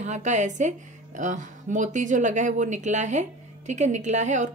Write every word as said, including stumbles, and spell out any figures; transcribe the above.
यहाँ का ऐसे आ, मोती जो लगा है वो निकला है, ठीक है, निकला है। और।